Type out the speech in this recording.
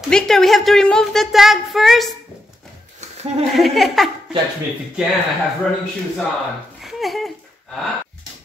Victor, we have to remove the tag first. Catch me if you can. I have running shoes on. Huh?